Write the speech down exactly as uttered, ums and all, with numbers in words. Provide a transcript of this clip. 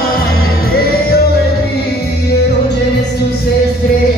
Ej, ove dvije rođene su sestre.